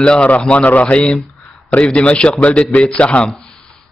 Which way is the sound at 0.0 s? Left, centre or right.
Centre.